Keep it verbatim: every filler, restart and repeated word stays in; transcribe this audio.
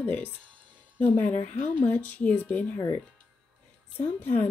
Others, no matter how much he has been hurt. Sometimes.